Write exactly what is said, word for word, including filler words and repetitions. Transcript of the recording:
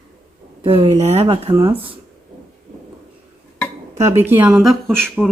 Böyle bakınız. Tabii ki yanında kuşburnu.